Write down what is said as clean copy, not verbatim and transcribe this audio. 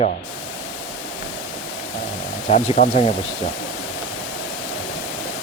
잠시 감상해 보시죠.